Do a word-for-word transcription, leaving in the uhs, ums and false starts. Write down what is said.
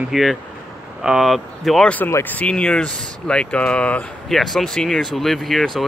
Here. Uh, there are some like seniors, like uh, yeah, some seniors who live here, so.